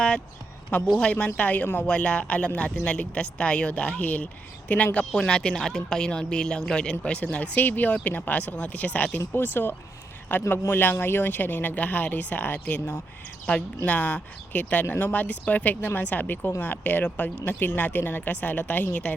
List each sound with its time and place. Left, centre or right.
1.0 s speech: left
1.8 s speech: left
5.1 s speech: centre
9.3 s speech: left